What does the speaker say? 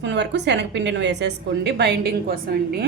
వరకు శనగపిండిని వేసేసుకోండి బైండింగ్ కోసం అండి.